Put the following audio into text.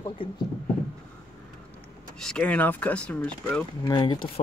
Fucking. You're scaring off customers, bro. Man, get the fuck.